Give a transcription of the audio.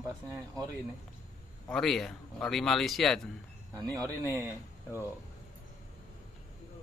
Pasnya ori nih. Ori ya, ori Malaysia itu. Nah, ini ori nih. Tuh.